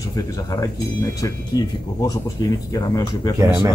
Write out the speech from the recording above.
Σοφέτη Ζαχαράκη είναι εξαιρετική υφυπουργός, όπως και η Νίκη Κεραμέως, η οποία